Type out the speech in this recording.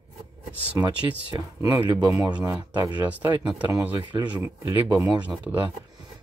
Смочить все. Ну, либо можно также оставить на тормозухе, либо можно туда.